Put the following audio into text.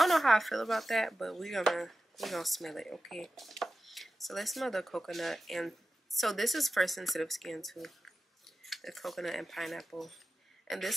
I don't know how I feel about that, but we're gonna smell it, okay? So let's smell the coconut. And so this is for sensitive skin too. The coconut and pineapple. And this